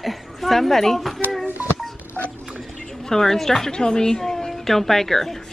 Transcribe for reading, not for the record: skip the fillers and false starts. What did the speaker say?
Somebody. So our instructor told me, don't buy girth.